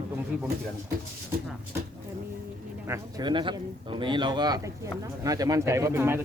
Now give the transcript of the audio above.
ตรงที่ผมเตือน อ่ะเชิญนะครับ ตรงนี้เราก็ น่าจะมั่นใจว่าเป็นไม้ตะ